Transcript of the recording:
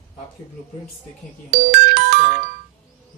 आपके ब्लूप्रिंट्स देखें कि हाँ इसका।